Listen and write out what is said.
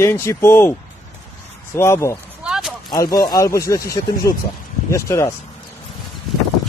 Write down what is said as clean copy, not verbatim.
5,5. Słabo. Słabo. Albo źle ci się tym rzuca. Jeszcze raz.